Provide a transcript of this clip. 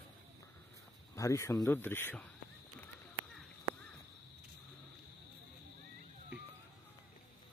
ভারী সুন্দর দৃশ্য।